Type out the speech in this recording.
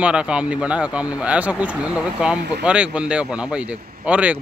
हमारा काम नहीं बना, काम नहीं बना, ऐसा कुछ नहीं होता भाई। काम हर एक बंदे का बना भाई, देखो हर एक।